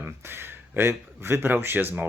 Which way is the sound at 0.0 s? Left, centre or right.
Right.